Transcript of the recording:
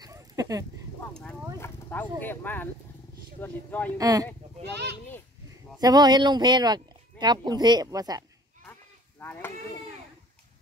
ห้องนั้นสาวกรุงเทพมา ส่วนดินซอยอยู่ เออ เดียวไปนี่ เฉพาะเห็นลงเพจว่ากลับกรุงเทพว่าซั่น ลาแล้วกรุงเทพ